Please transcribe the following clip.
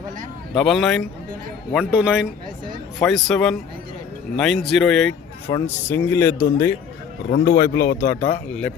9912957908. Funds single ఎద్దు ఉంది, రెండు వైపులా వద్దట. లెఫ్ట్.